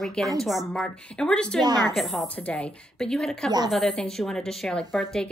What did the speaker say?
We get into our market, and we're just doing market haul today, but you had a couple of other things you wanted to share, like birthday.